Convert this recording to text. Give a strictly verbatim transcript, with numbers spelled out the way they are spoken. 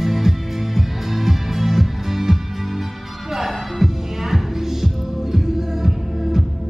Good. And